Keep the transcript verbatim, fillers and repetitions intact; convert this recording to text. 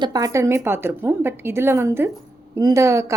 இந்த பேட்டர்னுமே பார்த்துருப்போம். பட் இதில் வந்து இந்த.